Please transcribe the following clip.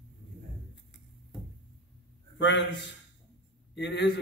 Friends, it is a